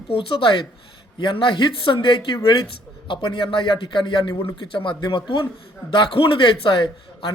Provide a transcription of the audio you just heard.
पोहोचत आहेत. यांना हीच संधी आहे की वेळीच आपण यांना या ठिकाणी या निवडणुकीच्या माध्यमातून दाखवून द्यायचं आहे. आणि